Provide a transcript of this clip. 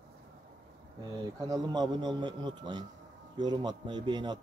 Kanalıma abone olmayı unutmayın. Yorum atmayı, beğeni atmayı.